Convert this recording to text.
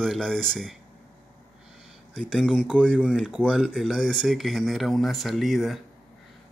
Del ADC. Ahí tengo un código en el cual el ADC que genera una salida.